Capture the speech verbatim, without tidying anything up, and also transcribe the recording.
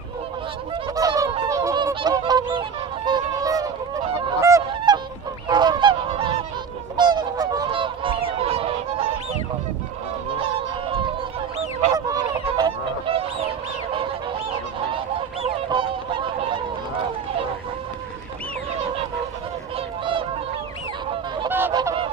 (no speech)